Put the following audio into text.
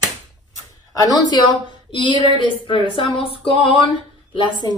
Anuncio y regresamos con la señora.